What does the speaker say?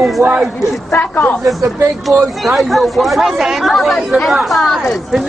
Wages. You should back off. If the big boys pay your wages, Mothers and fathers.